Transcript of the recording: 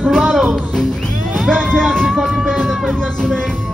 Desperados. Fantastic fucking band that played yesterday.